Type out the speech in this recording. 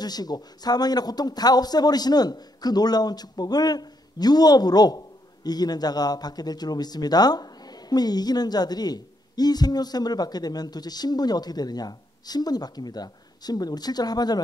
주시고 사망이나 고통 다 없애버리시는 그 놀라운 축복을 유업으로 이기는 자가 받게 될 줄로 믿습니다. 그럼 이 이기는 자들이 이 생명수 샘물을 받게 되면 도대체 신분이 어떻게 되느냐? 신분이 바뀝니다. 신분이 우리 7절 하반절.